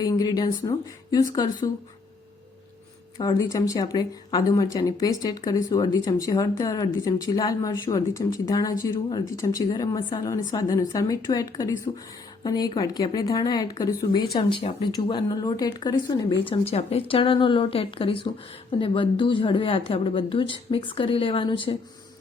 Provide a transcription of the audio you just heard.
ઇન્ગ્રીડિયન્ટ્સનો use કરશું. અડધી ચમચી આપણે આદુ મરચાંની પેસ્ટ એડ કરીશું, અડધી ચમચી હળદર, અડધી ચમચી લાલ મરચું, અડધી ચમચી ધાણા જીરું, અડધી ચમચી ગરમ મસાલો અને સ્વાદ અનુસાર મીઠું એડ કરીશું. અને એક વાટકી આપણે ધાણા એડ કરીશું. 2 ચમચી આપણે જુવારનો લોટ એડ કરીશું અને 2 ચમચી આપણે ચણાનો લોટ એડ કરીશું અને બધું જ હળવે હાથે આપણે બધું જ મિક્સ કરી લેવાનું છે.